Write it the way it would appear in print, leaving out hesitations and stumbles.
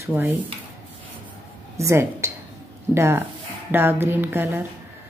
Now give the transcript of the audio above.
Y, Z. Dark green color.